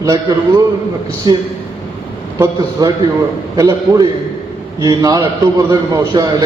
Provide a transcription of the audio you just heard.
ಇಲಾಖೆ ಇರ್ಬೋದು, ಕೃಷಿ ಪತ್ರ ಸೊಸೈಟಿ ಎಲ್ಲ ಕೂಡಿ ಈ ನಾಳೆ ಅಕ್ಟೋಬರ್ದಾಗ ಬಹುಶಃ.